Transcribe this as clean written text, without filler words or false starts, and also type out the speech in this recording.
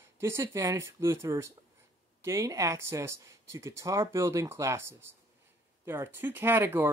Disadvantaged luthiers gain access to guitar building classes. There are two categories.